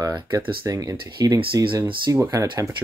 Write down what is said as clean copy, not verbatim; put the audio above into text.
Get this thing into heating season, see what kind of temperature.